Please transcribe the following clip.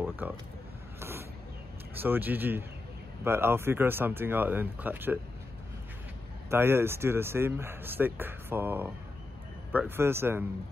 Workout. So GG, but I'll figure something out and clutch it. Diet is still the same, steak for breakfast and